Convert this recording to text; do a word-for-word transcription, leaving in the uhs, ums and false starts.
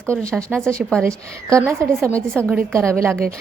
करून शासनास शिफारस करण्यासाठी समिती संघटित करावी लागेल.